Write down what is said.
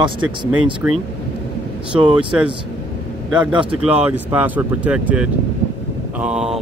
Diagnostics main screen. So it says diagnostic log is password protected.